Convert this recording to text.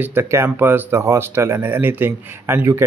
The campus, the hostel, and anything, and you can.